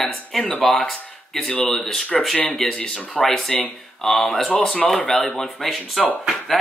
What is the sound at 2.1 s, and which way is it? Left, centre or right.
Speech, centre.